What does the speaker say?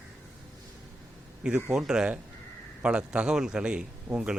இது போன்ற பல தகவல்களை உங்களுக்கு.